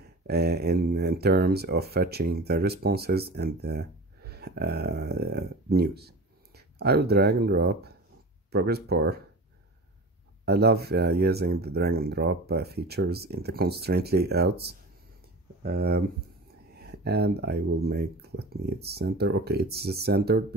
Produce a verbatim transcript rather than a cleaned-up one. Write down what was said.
uh, in, in terms of fetching the responses and the uh, news. I will drag and drop progress bar. I love uh, using the drag and drop uh, features in the constraint layouts. Um, and I will make, let me, it's center. Okay, it's centered.